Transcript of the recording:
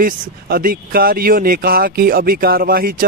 Police अधिकारियों ने कहा कि अभी कार्रवाई चल।